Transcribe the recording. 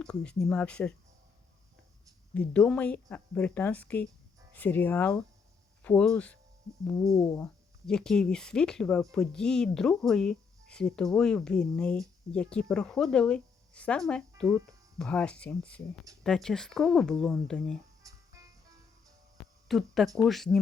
Знімався відомий британський серіал «Falls War», який висвітлював події Другої світової війни, які проходили саме тут, в Гастінгсі, та частково в Лондоні. Тут також